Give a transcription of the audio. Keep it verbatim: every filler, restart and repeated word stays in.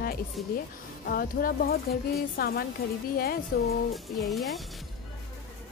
इसीलिए थोड़ा बहुत घर के सामान खरीदी है, सो यही है।